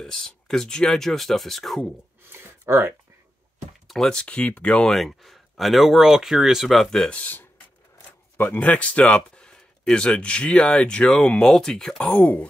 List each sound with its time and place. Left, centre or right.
0.0 s speech: centre
2.3 s a sound: right
3.8 s speech: centre
4.9 s speech: centre
7.2 s speech: left; by 12.2 s centre
12.2 s speech: left